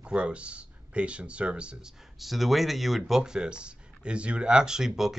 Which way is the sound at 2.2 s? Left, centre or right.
Centre.